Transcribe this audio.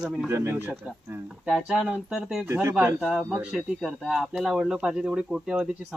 जमीन विकत घेऊ शकता. त्याच्यानंतर ते घर बांधता, मग शेती करता. आपल्याला वडिलोपार्जित एवढी कोट्यवधीची.